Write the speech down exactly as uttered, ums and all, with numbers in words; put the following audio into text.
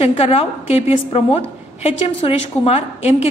Shankarrao, K P S Pramod, H M Suresh Kumar, M K.